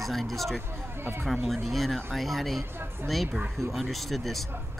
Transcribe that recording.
Design District of Carmel, Indiana, I had a neighbor who understood this.